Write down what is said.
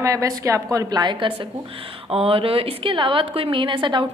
My best कि आपको reply कर सकूँ। और इसके अलावा कोई मेन ऐसा डाउट।